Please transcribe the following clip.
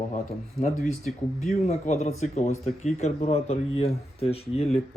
Багато. На 200 кубів на квадроцикл ось такий карбюратор є, теж є.